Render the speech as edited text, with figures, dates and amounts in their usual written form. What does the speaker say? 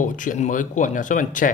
Bộ truyện mới của nhà xuất bản Trẻ.